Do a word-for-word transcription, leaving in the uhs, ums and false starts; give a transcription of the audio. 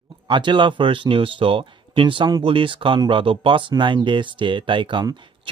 Ajila first news to Tuensang police khan bra to past nine days te tai khan.